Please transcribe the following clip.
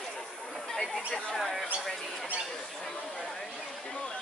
They did the show already and now they're just doing photos.